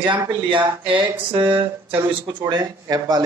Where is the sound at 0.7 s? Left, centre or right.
Right.